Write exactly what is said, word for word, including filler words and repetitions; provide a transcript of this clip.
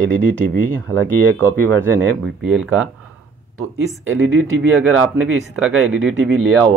L E D T V, हालांकि ये copy version है B P L का। तो इस L E D T V अगर आपने भी इसी तरह का L E D T V लिया हुआ।